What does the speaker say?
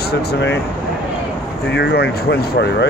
Said to me, you're going to Twins party, right?